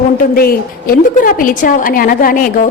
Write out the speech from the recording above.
ఉంటుంది. ఎందుకురా పిలిచావ్ అని అనగానే.